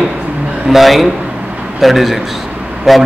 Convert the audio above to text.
9 36.